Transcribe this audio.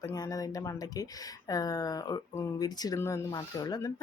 അപ്പം ഞാനതിന്റെ മണ്ടയ്ക്ക് വിരിച്ചിടുന്നു എന്ന് മാത്രമേ ഉള്ളൂ. എന്നിട്ട്.